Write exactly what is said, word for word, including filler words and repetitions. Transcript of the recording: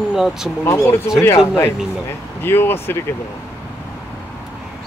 なつもりは全然ない、みんな。利用はするけど。